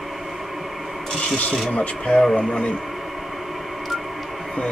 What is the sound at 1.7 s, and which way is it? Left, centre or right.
Speech, left.